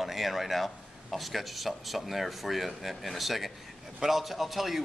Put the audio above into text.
On hand right now. I'll sketch something there for you in a second. But I'll tell you.